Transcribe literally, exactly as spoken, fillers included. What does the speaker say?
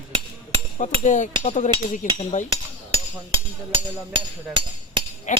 কত দিয়ে কত করে কেজি কিনছেন ভাই? তখন কিনতে লাগলাম একশো টাকা।